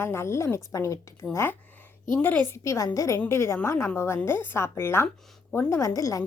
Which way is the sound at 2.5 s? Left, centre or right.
Left.